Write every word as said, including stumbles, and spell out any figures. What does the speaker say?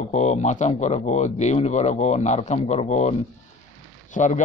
మతం కొరకు, దేవుని కొరకు, నరకం కొరకు, స్వర్గం.